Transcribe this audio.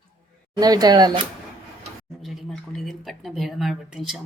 ಬಿಟ್ಟಾಳಲ್ಲ. Ready ಮಾಡ್ಕೊಂಡಿದ್ದೀನಿ, ಪಟ್ನ ಬೇಗ ಮಾಡಿಬಿಡ್ತೀನಿ.